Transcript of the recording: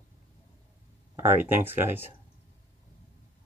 Alright, thanks guys.